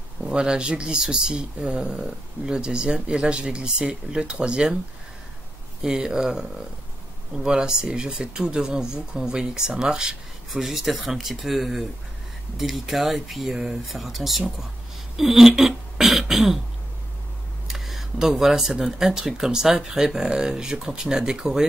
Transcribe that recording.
Voilà, je glisse aussi le deuxième. Et là, je vais glisser le troisième. Et voilà, je fais tout devant vous quand vous voyez que ça marche. Il faut juste être un petit peu délicat et puis faire attention, quoi. Donc voilà, ça donne un truc comme ça. Et après, je continue à décorer.